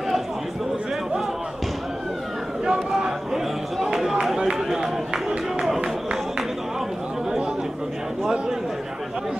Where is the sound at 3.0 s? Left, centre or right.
Centre.